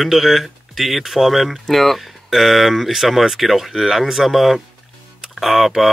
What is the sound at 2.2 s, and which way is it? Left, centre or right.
Speech, centre.